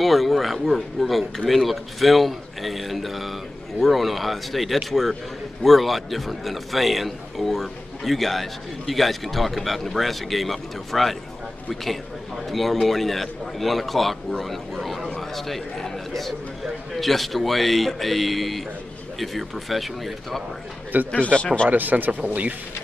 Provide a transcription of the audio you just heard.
Morning, we're going to come in and look at the film, and we're on Ohio State. That's where we're a lot different than a fan or you guys. You guys can talk about the Nebraska game up until Friday. We can't. Tomorrow morning at 1 o'clock, we're on Ohio State, and that's just the way if you're a professional, you have to operate. Does that provide a sense of relief?